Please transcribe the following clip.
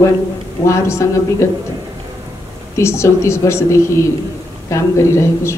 उहाँहरूसँग विगत 30-34 वर्षदेखि काम गरिरहेको छु।